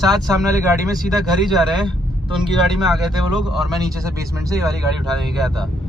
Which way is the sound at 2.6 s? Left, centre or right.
Centre.